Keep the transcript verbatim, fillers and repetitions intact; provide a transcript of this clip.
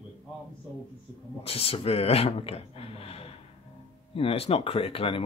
To severe, okay. You know, it's not critical anymore.